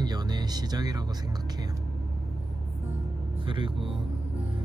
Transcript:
연애의 시작이라고 생각해요. 그리고.